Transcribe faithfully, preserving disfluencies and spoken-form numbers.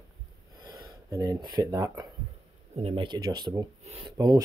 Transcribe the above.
and then fit that and then make it adjustable. But I'm also